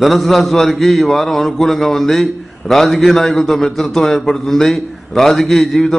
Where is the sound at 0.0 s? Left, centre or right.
Centre.